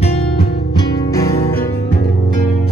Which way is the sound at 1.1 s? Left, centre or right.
Left.